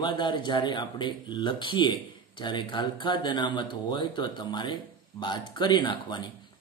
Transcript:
દેવાદાર જ્યારે આપણે લખીએ ત્યારે ગાલખાદ અનામત હોય તો તમારે બાદ કરી નાખવાની.